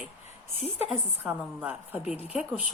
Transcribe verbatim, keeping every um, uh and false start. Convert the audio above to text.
Siz də, əziz xanımlar, Faberlikə qoşulun.